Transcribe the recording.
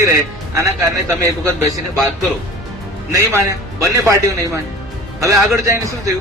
રહે, આના કારણે તમે એક વખત બેસીને વાત કરો. નહીં માન્યા, બંને પાર્ટીઓ નહીં માન્યા. હવે આગળ જઈને શું થયું?